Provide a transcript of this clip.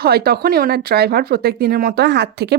হয় তখনই ওনার ড্রাইভার প্রত্যেক দিনের মতো হাত থেকে।